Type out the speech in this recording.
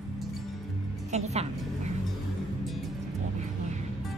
เส้นที่3นะคะ สังเกตนะคะเนี่ยค่ะ